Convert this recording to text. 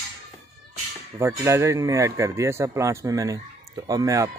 Fertiliser इनमें add कर दिया है सब प्लांट्स में मैंने। तो अब मैं आपको